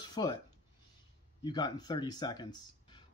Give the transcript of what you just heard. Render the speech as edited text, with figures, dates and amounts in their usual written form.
Foot you got in 30 seconds.